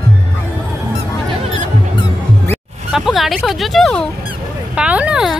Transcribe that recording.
ପାପୁ, ଗାଡ଼ି ଖୋଜୁଛୁ, ପାଉନୁ?